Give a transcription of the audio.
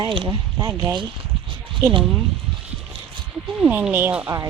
Tayo, tagay, inom. May nail art.